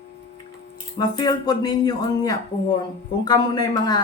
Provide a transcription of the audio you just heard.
Ma-feel pod ninyo unya puhon kung kamo na mga.